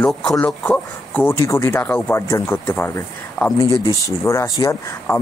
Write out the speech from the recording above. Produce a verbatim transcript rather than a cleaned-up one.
লক্ষ লক্ষ কোটি কোটি টাকা উপার্জন করতে পারবেন। আপনি যদি সিংহ রাশি হন।